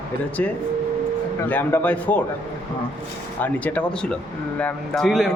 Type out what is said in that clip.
এটা হচ্ছে lambda by four. আর নিচেরটা কত ছিল? ল্যামডা।